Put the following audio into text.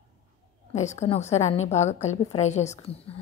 వేసుకొని ఒకసారి అన్నీ బాగా కలిపి ఫ్రై చేసుకుంటున్నాను.